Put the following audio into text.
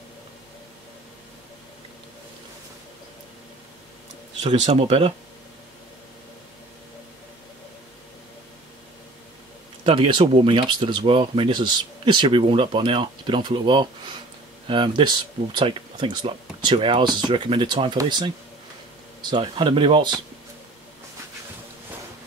It's looking somewhat better. Don't forget, it's all warming up still as well. I mean, this should be warmed up by now. It's been on for a little while. This will take, I think it's like 2 hours is the recommended time for this thing. So 100 millivolts.